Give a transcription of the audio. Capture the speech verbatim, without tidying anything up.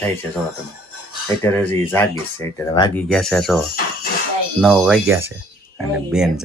થાય છે જો તમે. અત્યારે હજી જાગી છે, અત્યારે વાગી ગયા છે તો નવ વાગ્યા છે અને બેન.